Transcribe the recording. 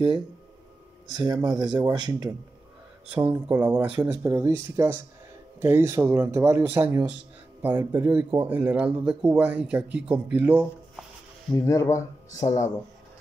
Que se llama Desde Washington. Son colaboraciones periodísticas que hizo durante varios años para el periódico El Heraldo de Cuba y que aquí compiló Minerva Salado.